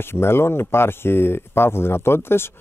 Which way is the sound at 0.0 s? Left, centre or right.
Left.